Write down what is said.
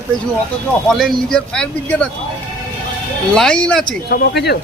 পেয়েছিল, অথচ হলের নিজের ফায়ার ব্রিগেড আছে, লাইন আছে, সব।